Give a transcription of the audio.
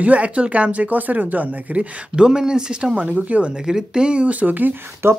यो actual काम चाहिँ कसरी हुन्छ भन्दाखेरि domain name system भनेको के हो भन्दाखेरि त्यही युज हो कि।